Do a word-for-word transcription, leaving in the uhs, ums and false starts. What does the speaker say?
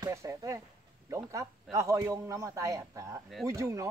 P C teh dongkap kahoyong nama ta eta Eta. Ujungna.